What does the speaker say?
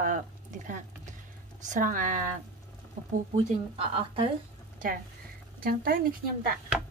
និយាយថាស្រង់អាពពុះចេញអស់ទៅចា។ អញ្ចឹងទៅនេះខ្ញុំដាក់